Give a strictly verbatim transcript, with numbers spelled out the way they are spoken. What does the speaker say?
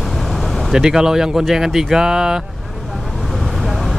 Jadi kalau yang goncengan tiga.